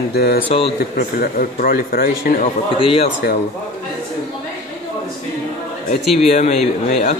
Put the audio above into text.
Solid proliferation of epithelial cell. Atypia may.